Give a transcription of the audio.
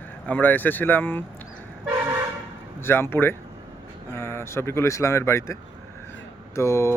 আমরা এসেছিলাম জামপুরে শফিকুল ইসলামের বাড়িতে। তো।